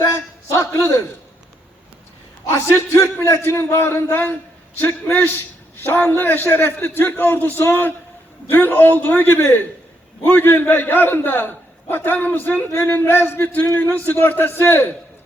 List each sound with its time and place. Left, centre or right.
0.0 s a sound: left
0.8 s a man's voice: left
2.5 s a man's voice: left